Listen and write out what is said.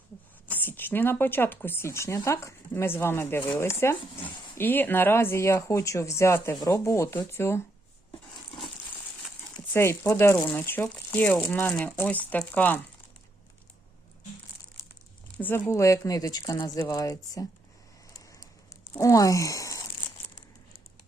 В січні, на початку січня, так, ми з вами дивилися. І наразі я хочу взяти в роботу цей подаруночок. Є у мене ось така, забула, як ниточка називається. Ой.